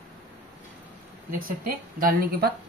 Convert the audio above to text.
देख सकते हैं डालने के बाद।